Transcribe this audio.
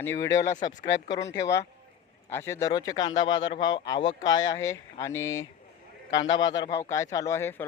आणि व्हिडिओला सबस्क्राईब करून ठेवा. असे दररोजचे कांदा बाजारभाव, आवक काय आहे आणि कांदा बाजारभाव काय चालू आहे.